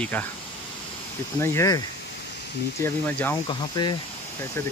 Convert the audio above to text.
का इतना ही है। नीचे अभी मैं जाऊँ कहाँ पे, कैसे।